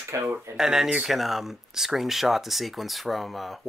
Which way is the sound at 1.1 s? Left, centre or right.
Centre.